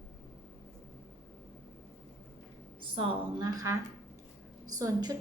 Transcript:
2 นะคะ ส่วนชุด